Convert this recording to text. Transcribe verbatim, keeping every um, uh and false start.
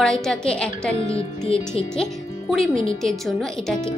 কড়াইটাকে একটা লিড দিয়ে ঢেকে কুড়ি মিনিটের জন্য এটাকে।